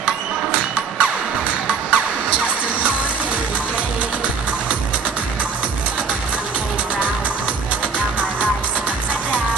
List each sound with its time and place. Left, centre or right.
1.9 s music: right